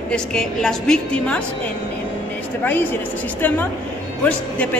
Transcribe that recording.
Es que las víctimas en este país y en este sistema, pues dependen.